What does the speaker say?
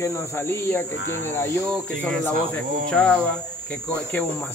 No salía, que quién era yo, que solo la voz se escuchaba, que voz más.